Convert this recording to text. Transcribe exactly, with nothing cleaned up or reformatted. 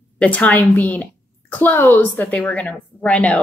the time being closed that they were gonna reno.